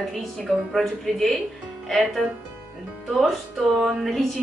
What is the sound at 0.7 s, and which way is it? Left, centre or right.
A woman's voice, centre.